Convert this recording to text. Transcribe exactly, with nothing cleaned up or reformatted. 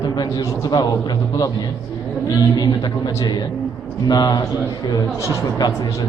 Będzie rzutowało prawdopodobnie i miejmy taką nadzieję na ich e, przyszłe prace, jeżeli